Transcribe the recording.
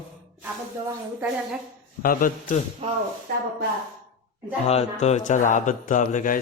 આ બધો વાહન ઉતાર્યા છે. આ બધું. હા, તા પપ્પા. હા, તો ચાલો, આ બધું આપણે ગાઈસ.